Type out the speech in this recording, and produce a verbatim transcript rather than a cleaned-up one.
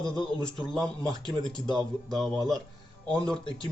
Oluşturulan mahkemedeki davalar on dört Ekim.